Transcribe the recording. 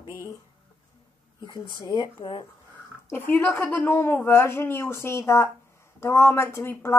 You can see it, but if you look at the normal version, you'll see that there are meant to be black.